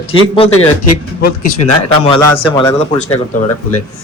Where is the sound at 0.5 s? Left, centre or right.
Left.